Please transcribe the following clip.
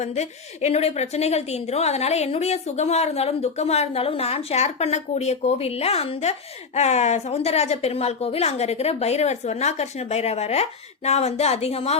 வந்து என்னுடைய பிரச்சனைகள் தீந்துரும். அதனால என்னுடைய சுகமாக இருந்தாலும் துக்கமாக இருந்தாலும் நான் ஷேர் பண்ணக்கூடிய கோவிலில் அந்த சவுந்தரராஜ பெருமாள் கோவில், அங்கே இருக்கிற பைரவர் ஸ்வர்ணாகர்ஷண பைரவரை நான் வந்து அதிகமாக